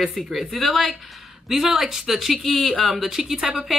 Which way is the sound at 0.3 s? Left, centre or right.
Centre.